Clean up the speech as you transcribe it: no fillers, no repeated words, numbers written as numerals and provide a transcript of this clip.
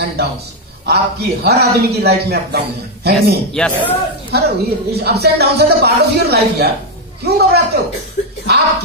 And downs. आपकी हर आदमी की लाइफ में अप डाउन है नहीं? Yes. Her ups and downs are the part of your life यार, क्यों घबराते हो आप?